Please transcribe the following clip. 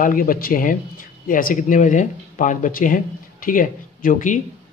के बच्चे हैं, ऐसे कितने बच्चे हैं, 5 बच्चे हैं, ठीक है, जो कि।